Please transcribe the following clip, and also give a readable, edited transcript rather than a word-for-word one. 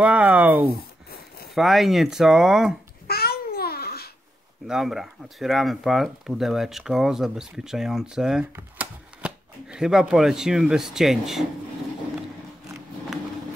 Wow! Fajnie, co? Fajnie. Dobra, otwieramy pudełeczko zabezpieczające. Chyba polecimy bez cięć.